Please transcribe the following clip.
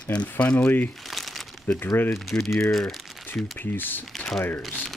And finally, the dreaded Goodyear two-piece tires.